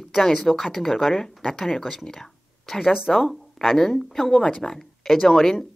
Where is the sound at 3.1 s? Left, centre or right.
Centre.